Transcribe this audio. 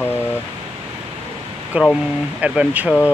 ក្រុម Adventure។